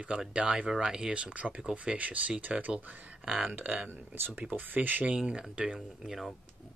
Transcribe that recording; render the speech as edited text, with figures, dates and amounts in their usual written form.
We've got a diver right here, some tropical fish, a sea turtle, and some people fishing and doing, you know,